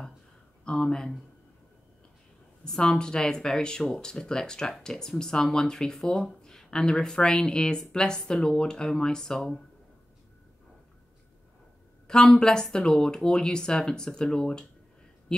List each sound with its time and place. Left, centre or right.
0.7 s speech: centre
2.6 s speech: centre
12.1 s speech: centre